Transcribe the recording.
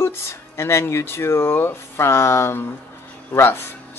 And then Yuju from Rough.